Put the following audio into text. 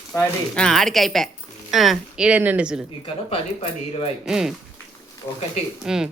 10. ఆడికి అయిపోయా. ఈడెన్ని చూడు. ఇక్కడ 10 10 20. 1.